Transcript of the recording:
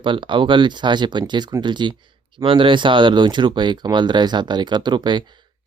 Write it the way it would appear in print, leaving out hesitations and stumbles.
आवक आली 645 क्विंटलची. किमान दर आहे 6200 रुपये, कमाल दर आहे 7071 रुपये.